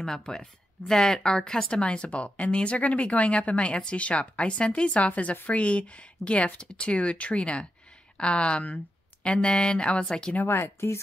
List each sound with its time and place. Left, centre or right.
0.0 s speech: centre
10.4 s speech: left